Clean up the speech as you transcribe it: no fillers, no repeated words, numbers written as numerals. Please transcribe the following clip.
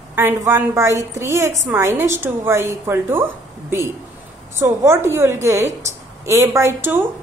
and 1 by 3x minus 2y equal to b. So what you will get? A by 2.